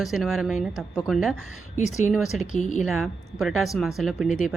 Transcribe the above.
శనివారం అయినా తప్పకుండా ఈ శ్రీనివాసుడికి ఇలా పురటాసి మాసంలో పిండి దీపాలు.